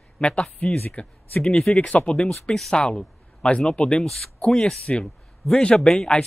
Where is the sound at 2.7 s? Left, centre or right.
Centre.